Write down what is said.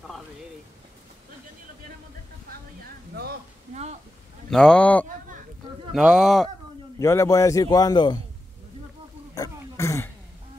No. No. No. Yo les voy a decir cuándo.